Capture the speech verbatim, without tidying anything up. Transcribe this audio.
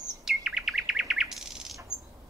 (no speech)